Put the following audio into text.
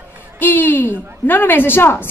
I no només això,